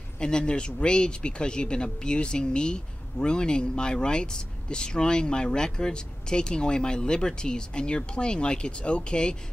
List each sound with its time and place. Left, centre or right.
0.2 s speech: centre